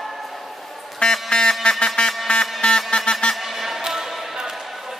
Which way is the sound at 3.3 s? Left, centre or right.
Centre.